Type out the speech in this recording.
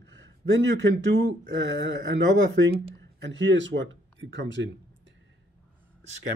Then you can do another thing, and here's what it comes in.